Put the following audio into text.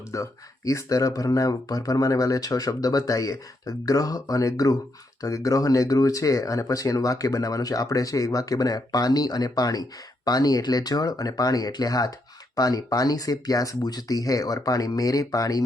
શબ્દ इस तरह भरमाने वाले છ શબ્દ बताइए. તો ગ્રહ અને ગૃહ. તો કે ગ્રહ અને ગૃહ છે અને પછી એનું વાક્ય બનાવવાનું છે. આપણે છે એ વાક્ય બનાવે. પાની અને પાણી. પાની એટલે જળ અને પાણી એટલે હાથ. पानी, पानी से प्यास बुझती है और पानी, मेरे पानी.